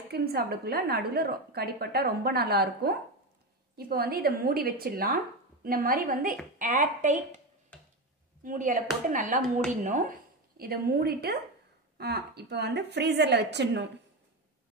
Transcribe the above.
Ice cream சாப்பிடக்குள்ள நடுவில் கடிப்பட்டால் ரொம்ப நல்லாயிருக்கும். இப்போ வந்து இதை மூடி வச்சிடலாம். இந்த மாதிரி வந்து ஏர்டைட் மூடியால் போட்டு நல்லா மூடிடணும். இதை மூடிட்டு இப்போ வந்து ஃப்ரீசரில் வச்சிடணும்.